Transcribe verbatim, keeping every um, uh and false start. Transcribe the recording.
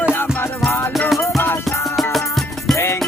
আমার ভালোবাসা।